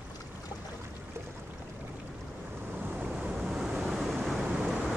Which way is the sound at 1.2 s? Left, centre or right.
Right.